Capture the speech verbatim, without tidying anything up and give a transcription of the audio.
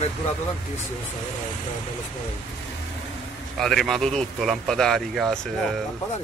È durato tantissimo, è stato però un bello spavento. Ha tremato tutto, lampadari, case. No, lampadari.